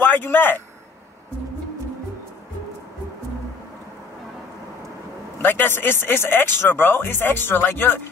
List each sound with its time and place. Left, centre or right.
0.0 s a man's voice: left
5.4 s speech: left